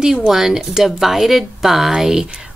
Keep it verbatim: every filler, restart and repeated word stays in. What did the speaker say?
One divided by